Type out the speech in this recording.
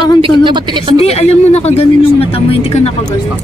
Pikit, dapat pikit. Hindi, alam mo nakaganon yung mata mo, hindi ka nakaganon.